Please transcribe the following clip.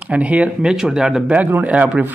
And here make sure that the background app